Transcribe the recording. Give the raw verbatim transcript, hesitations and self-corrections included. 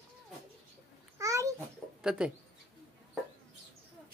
तते।